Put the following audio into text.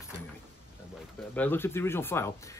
Thing I like. But I looked up the original file.